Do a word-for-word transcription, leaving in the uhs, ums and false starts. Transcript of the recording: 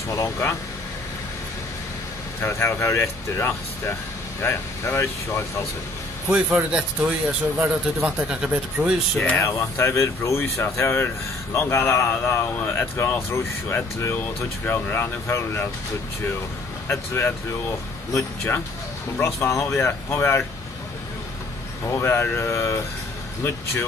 Som var långa. Det var det var etter, ja. Det, ja, ja, det var ikke så helt alls. Hvor for det etter tog, så var det at du vant kanskje bedre pris? Ja, jeg vant bedre pris, ja. Det var långa da, da om elleve og trus og elleve og tíggju kroner, ja. Nu får hun at tíggju og elleve, elleve og níggju. Og Brottmann, hon var, hon var, hon var uh, níggju.